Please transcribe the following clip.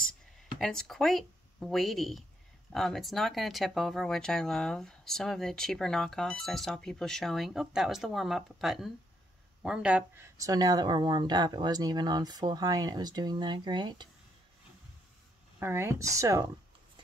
And it's quite weighty. It's not going to tip over, which I love. Some of the cheaper knockoffs I saw people showing. Oh, that was the warm-up button. Warmed up. So now that we're warmed up, it wasn't even on full high and it was doing that great. All right, so